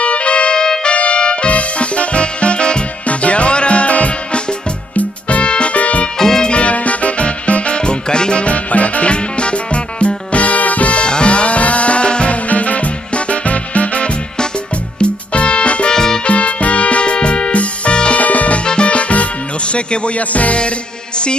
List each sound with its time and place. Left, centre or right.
0.0 s trumpet: left
0.9 s music: left
6.1 s music: centre
6.5 s music: left
12.4 s music: left
15.9 s music: centre
16.3 s music: left